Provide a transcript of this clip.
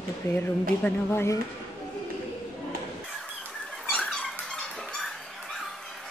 Prayer room भी बना हुआ है।